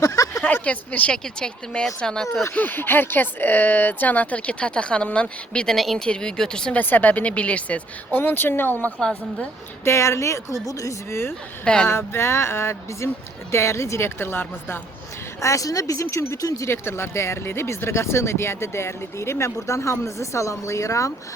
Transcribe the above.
Hər kəs bir şəkil çəkdirməyə can atır. Hər kəs can atır ki, Tata xanımdan bir dənə intervyu götürsün və səbəbini bilirsiniz. Onun üçün nə olmaq lazımdır? Dəyərli klubun üzvü və bizim dəyərli direktorlarımızdan. Əslində bizim üçün bütün direktorlar dəyərlidir. Biz Dragoseni deyəndə dəyərli deyirik. Mən buradan hamınızı salamlayıram.